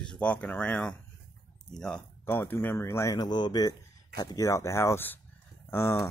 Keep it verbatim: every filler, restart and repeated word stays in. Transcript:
Just walking around, you know, going through memory lane a little bit. Had to get out the house. Um,